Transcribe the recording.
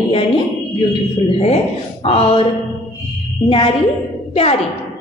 यानी ब्यूटीफुल है और न्यारी प्यारी।